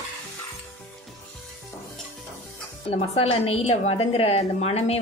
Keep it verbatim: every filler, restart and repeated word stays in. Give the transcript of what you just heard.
அந்த மசாலா நெய்யில் வதங்குற அந்த மணமே.